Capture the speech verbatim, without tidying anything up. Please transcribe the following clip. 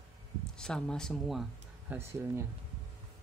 Sama semua hasilnya.